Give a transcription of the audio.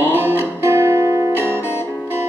(no speech)